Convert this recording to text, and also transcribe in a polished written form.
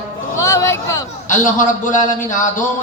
আল্লাহু আকবার। আল্লাহ রাব্বুল আলামিন আদম।